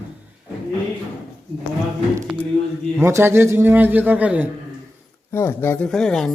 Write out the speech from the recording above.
এই বড়া দিয়ে চিংড়ি মাছ দিয়ে। মোচা দিয়ে চিংড়ি মাছ দিয়ে তরকারি। হ্যাঁ, দাদুর খালি রান্না।